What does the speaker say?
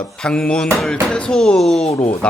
방문을 최소로.